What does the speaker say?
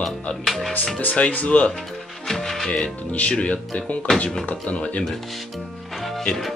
があるみたいです。で、サイズは、2種類あって、今回自分買ったのは M、L。